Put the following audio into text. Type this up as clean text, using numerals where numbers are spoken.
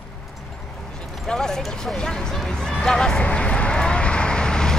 Já lasă-te făcea? Já lasă.